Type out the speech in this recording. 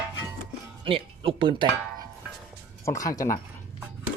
เนี่ยลูกปืนแตก ค่อนข้างจะหนัก